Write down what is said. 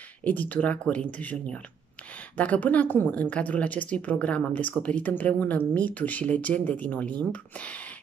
Editura Corint Junior. Dacă până acum, în cadrul acestui program, am descoperit împreună mituri și legende din Olimp,